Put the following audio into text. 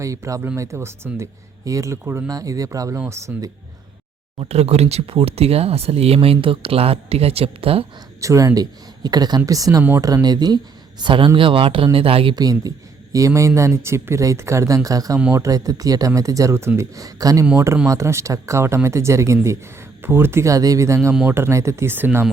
ఈ ప్రాబ్లం అయితే వస్తుంది. ఏర్లు కూడా ఇదే ప్రాబ్లం వస్తుంది. మోటార్ గురించి పూర్తిగా అసలు ఏమైందో క్లారిటీగా చెప్తా చూడండి. ఇక్కడ కనిపిస్తున్న మోటార్ అనేది సడన్గా వాటర్ అనేది ఆగిపోయింది. ఏమైందని చెప్పి రైతుకు అర్థం కాక మోటార్ అయితే తీయటం అయితే జరుగుతుంది. కానీ మోటార్ మాత్రం స్టక్ కావటం అయితే జరిగింది. పూర్తిగా అదే విధంగా మోటార్ని అయితే తీస్తున్నాము.